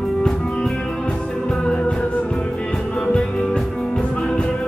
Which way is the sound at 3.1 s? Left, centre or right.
Centre.